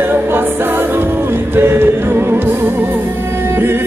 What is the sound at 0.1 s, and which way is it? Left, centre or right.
Music, right.